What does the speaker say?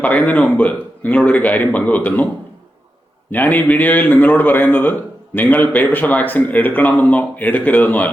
പറയുന്നതിന് മുമ്പ് നിങ്ങളോടൊരു കാര്യം പങ്കുവെക്കുന്നു. ഞാൻ ഈ വീഡിയോയിൽ നിങ്ങളോട് പറയുന്നത് നിങ്ങൾ പേവിഷ വാക്സിൻ എടുക്കണമെന്നോ എടുക്കരുതെന്നോ അല്ല.